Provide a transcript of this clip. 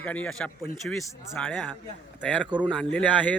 ठिकाणी अशा 25 जाळ्या तयार करून आणलेल्या आहेत.